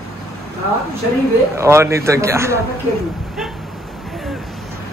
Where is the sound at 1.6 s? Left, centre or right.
Centre.